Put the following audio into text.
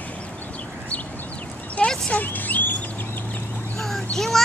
There's some. He